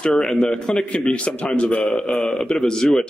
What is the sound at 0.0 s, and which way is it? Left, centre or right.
A man's voice, centre.